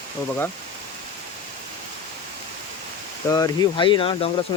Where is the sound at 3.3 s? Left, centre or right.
Centre.